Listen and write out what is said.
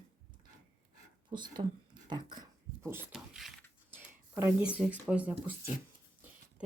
Пусто. Так, пусто. Парадісу Експозія пусті.